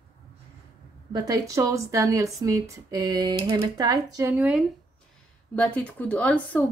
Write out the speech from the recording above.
But I chose Daniel Smith hematite genuine, but it could also